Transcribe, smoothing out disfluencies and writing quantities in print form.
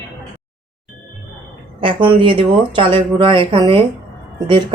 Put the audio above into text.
এখন দিয়ে দেব চালের গুঁড়া। এখানে 1.5।